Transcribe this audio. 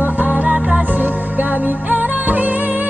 あなたしか見えない。